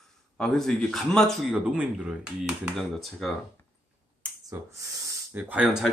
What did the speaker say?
아, 그래서 이게 간 맞추기가 너무 힘들어요, 이 된장 자체가. 그래서 과연 잘.